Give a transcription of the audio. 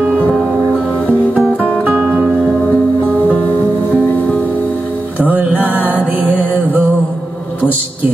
Το λάδι εδώ πως.